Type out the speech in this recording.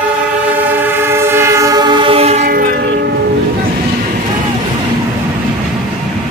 (no speech)